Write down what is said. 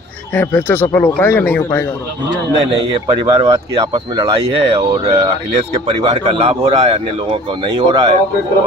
फिर से सफल हो पाएगा, नहीं हो पाएगा? नहीं, ये परिवारवाद की आपस में लड़ाई है और अखिलेश के परिवार का लाभ हो रहा है, अन्य लोगों को नहीं हो रहा है, तो वो।